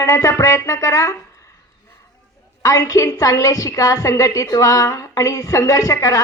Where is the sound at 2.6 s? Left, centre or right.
Left.